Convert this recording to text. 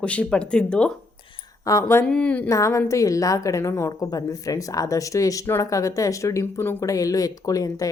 ಖುಷಿ ಪಡ್ತಿದ್ದು. ನಾವಂತೂ ಎಲ್ಲ ಕಡೆನೂ ನೋಡ್ಕೊ ಬಂದ್ವಿ ಫ್ರೆಂಡ್ಸ್. ಆದಷ್ಟು ಎಷ್ಟು ನೋಡೋಕ್ಕಾಗುತ್ತೆ ಅಷ್ಟು. ಡಿಂಪುನೂ ಕೂಡ ಎಲ್ಲೂ ಎತ್ಕೊಳ್ಳಿ ಅಂತ.